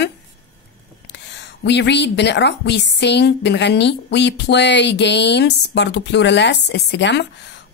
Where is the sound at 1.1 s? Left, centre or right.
Left.